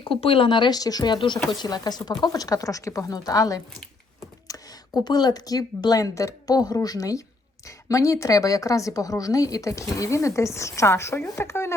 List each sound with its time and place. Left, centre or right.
0.6 s speech: left
1.5 s speech: left
4.9 s speech: left
7.9 s a woman's voice: left